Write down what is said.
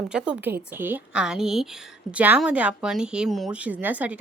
चमचा तूप घ्यायचं हे आणि ज्यामध्ये आपण हे मोड शिजण्यासाठी.